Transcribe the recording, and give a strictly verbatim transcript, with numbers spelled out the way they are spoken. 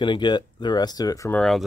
Gonna get the rest of it from around the